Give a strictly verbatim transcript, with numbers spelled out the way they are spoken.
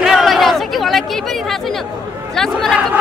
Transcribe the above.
लैरहेको छ कि उहाँलाई केही पनि थाहा छैन। जहाँसम्म लाग्छ।